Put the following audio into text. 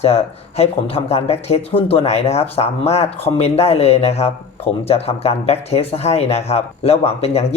จะให้ผมทำการ backtest หุ้นตัวไหนนะครับ สามารถคอมเมนต์ได้เลยนะครับ ผมจะทำการ backtest ให้นะครับ และหวังเป็นอย่าง